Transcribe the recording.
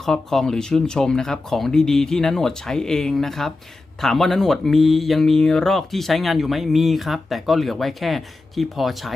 ครอบครองหรือชื่นชมนะครับ ของดีๆที่น้าหนวดใช้เองนะครับ ถามว่าน้าหนวดยังมีรอกที่ใช้งานอยู่ไหมมีครับ แต่ก็เหลือไว้แค่ที่พอใช้